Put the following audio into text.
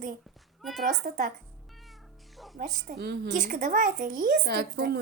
Не просто так. Бачите? Мгм. Кішки, давайте лізти. Так,.